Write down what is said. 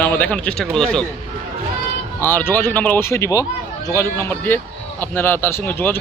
আমরা দেখানোর চেষ্টা করবো দর্শক। আর যোগাযোগ নাম্বার অবশ্যই দিব, যোগাযোগ নাম্বার দিয়ে আপনারা তার সঙ্গে যোগাযোগ।